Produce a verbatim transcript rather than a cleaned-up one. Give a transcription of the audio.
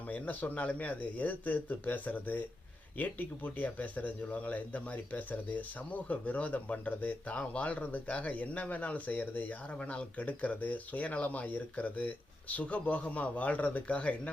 நம்ம என்ன சொன்னாலுமே அது எதிர்த்து எதிர்த்து பேசுகிறது, ஏட்டிக்கு போட்டியாக பேசுகிறதுன்னு சொல்லுவாங்களே, இந்த மாதிரி பேசுகிறது, சமூக விரோதம் பண்ணுறது, தான் வாழ்கிறதுக்காக என்ன வேணாலும் செய்கிறது, யாரை வேணாலும் கெடுக்கிறது, சுயநலமாக இருக்கிறது, சுகபோகமாக வாழ்கிறதுக்காக என்ன.